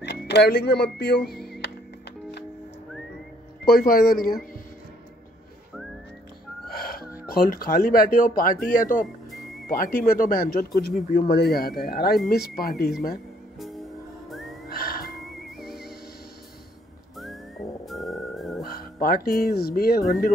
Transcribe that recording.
Travelling में मत पियो, कोई फ़ायदा नहीं है। खाली बैठे हो, पार्टी है तो पार्टी में तो बहनचोद कुछ भी पियो, मज़ा ही आता है यार। I miss parties man. Parties भी है रंडी।